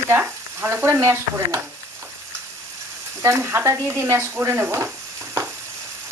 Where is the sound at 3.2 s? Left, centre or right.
Right.